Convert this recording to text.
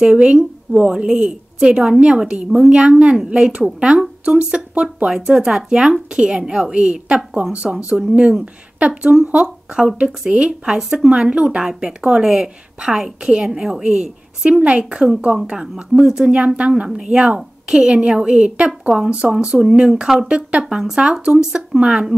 ၸႄႈဝဵင်းဝေႃႇလႄႇ ၸႄႈတွၼ်ႈမျႃႉဝတီႇ မိူင်းယၢင်းၼၼ်ႉ လႆႈထုၵ်ႇတင်းၸုမ်းသိုၵ်းပူတ်းပွႆႇၸိူဝ်ႉၸၢတ်ႈယၢင်း KNLA တပ်ႉၵွင် 201 တပ်ႉၸုမ်း 6 ၶဝ်ႈတိုၵ်းသေ ၽၢႆႇသိုၵ်းမၢၼ်ႈလူႉတၢႆပႅတ်ႇၵေႃႉလႄႈ ၽၢႆႇ KNLA သိမ်းလႆႈၶိူင်ႈၵွင်ႈၵၢင်ႇမၢၵ်ႇမိုဝ်းၸိုၼ်းယၢမ်းတင်းၼမ်ၼႆယဝ်ႉ။ KNLA တပ်ႉၵွင် 201 ၶဝ်ႈတိုၵ်းတပ်ႉပၢင်သဝ်းၸုမ်းသိုၵ်းမၢၼ်ႈ မိူဝ်ႈ